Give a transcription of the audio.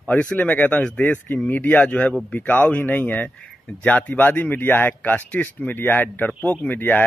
और इसलिए मैं कहता हूँ इस देश की मीडिया जो है वो बिकाऊ ही नहीं है, जातिवादी मीडिया है, कास्टिस्ट मीडिया है, डरपोक मीडिया है।